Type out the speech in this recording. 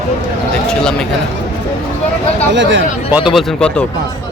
দেখছিলাম এখানে। কত বলছেন? কত?